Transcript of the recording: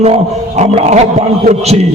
আমরা আহ্বান করছি।